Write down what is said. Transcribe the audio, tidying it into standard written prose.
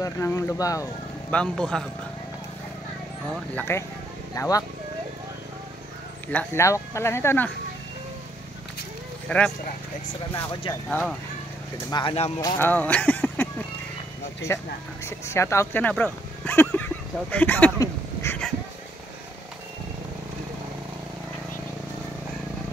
Lugar ng Lubao, Bamboo Hub. Oh, laki. Lawak. Lawak pala nito, no? Sarap. Extra na ako dyan. Oo. Tinamaan na ang mukha ko. Oo. No choice na. Shout out ka na, bro. Shout out sa akin.